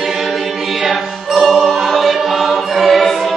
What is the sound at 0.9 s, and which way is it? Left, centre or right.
Choir, centre.